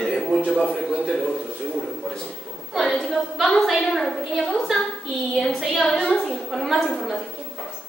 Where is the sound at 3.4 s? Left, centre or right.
Centre.